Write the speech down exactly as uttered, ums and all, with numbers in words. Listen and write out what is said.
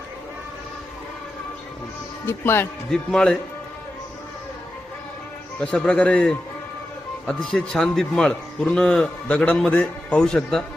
दीपमाळ. दीपमाळ आहे. कशा प्रकारे अतिशय छान दीपमाळ पूर्ण दगडांमध्ये पाहू शकता.